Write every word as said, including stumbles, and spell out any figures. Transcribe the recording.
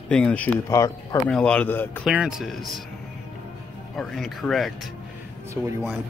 Being in the shoe department, a lot of the clearances are incorrect. So what you want to